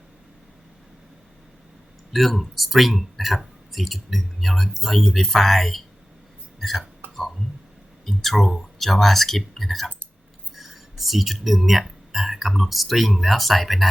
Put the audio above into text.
เรื่อง string นะครับ 4.1 เนี่ยเรายังอยู่ในไฟล์นะครับของ intro javascript เนี่ยนะครับ 4.1 เนี่ยกำหนด string แล้วใส่ไปใน